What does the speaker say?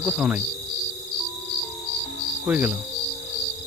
কোথাও নাই, কই গেল?